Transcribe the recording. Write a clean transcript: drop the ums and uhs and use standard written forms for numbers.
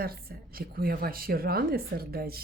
Серце, лікує ваші рани сердечні.